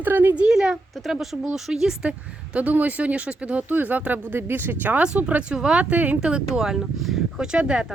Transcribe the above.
Завтра неділя, то треба, щоб було що їсти. То думаю, сьогодні щось підготую, завтра буде більше часу працювати інтелектуально. Хоча де там?